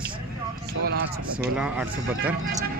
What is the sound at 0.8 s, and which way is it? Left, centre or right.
Speech, right.